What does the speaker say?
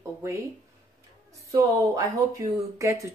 away. So I hope you get to